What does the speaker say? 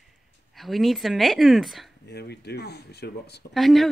We need some mittens. Yeah, we do. We should have bought some. I know.